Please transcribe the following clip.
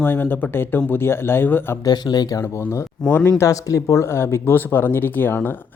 ബന്ധപ്പെട്ട ഏറ്റവും പുതിയ ലൈവ് അപ്ഡേഷനിലേക്കാണ് പോകുന്നത്. മോർണിംഗ് ടാസ്കിൽ ഇപ്പോൾ ബിഗ് ബോസ് പറഞ്ഞിരിക്കുകയാണ്.